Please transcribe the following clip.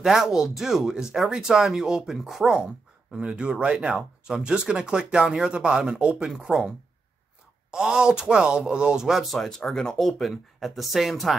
That will do is every time you open Chrome, I'm going to do it right now. So I'm just going to click down here at the bottom and open Chrome. All 12 of those websites are going to open at the same time.